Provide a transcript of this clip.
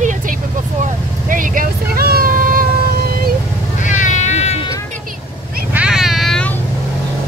Videotaping before. There you go. Say hi. Hi. Hi.